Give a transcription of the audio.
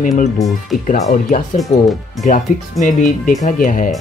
में मलबूस इकरा और यासर को ग्राफिक्स में भी देखा गया है।